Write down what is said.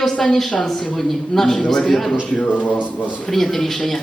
Останній шанс сьогодні нашої міської Ні, давайте я ради трошки вас прийняти рішення.